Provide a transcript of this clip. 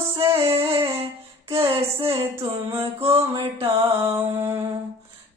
से कैसे तुमको मिटाऊं।